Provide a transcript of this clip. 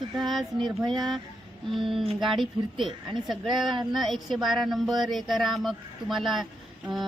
सुद्धा आज निर्भया गाडी फिरते आणि सगळ्यांना 112 नंबर हे करा, मग तुम्हाला.